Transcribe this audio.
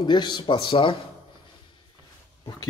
Deixa isso passar, porque